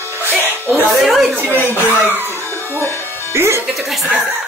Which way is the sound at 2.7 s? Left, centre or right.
Left.